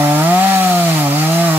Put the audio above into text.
(no speech)